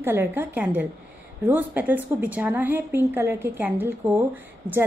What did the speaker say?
Colour का candle. Rose petals को बिछाना है, पिंक कलर के कैंडल को।